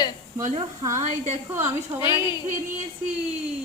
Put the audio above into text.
বলো হাই, দেখো আমি সবার আগে খেয়ে নিয়েছি।